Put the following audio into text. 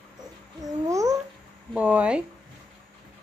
Boy.